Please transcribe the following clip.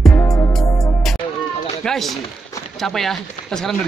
Guys, capek ya. Kita sekarang dari